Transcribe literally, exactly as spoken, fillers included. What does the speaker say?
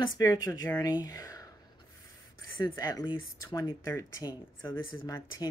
A spiritual journey since at least twenty thirteen. So this is my ten.